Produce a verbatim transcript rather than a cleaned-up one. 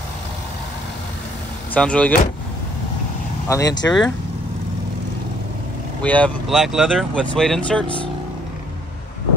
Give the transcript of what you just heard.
Sounds really good. On the interior, we have black leather with suede inserts.